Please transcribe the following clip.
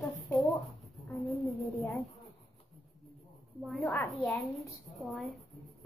Before and in the video. Why not at the end? Why?